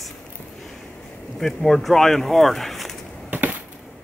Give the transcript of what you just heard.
A bit more dry and hard.